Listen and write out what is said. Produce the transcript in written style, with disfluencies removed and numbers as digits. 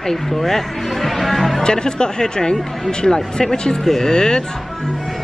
Paid for it. Jennifer's got her drink and she likes it, which is good.